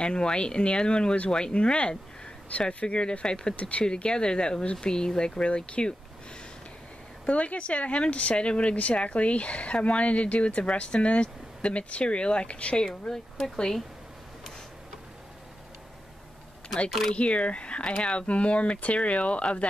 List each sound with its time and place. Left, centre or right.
0.0 s speech: left
3.5 s speech: left
3.8 s speech: left
7.2 s speech: left
12.8 s speech: centre
17.1 s speech: left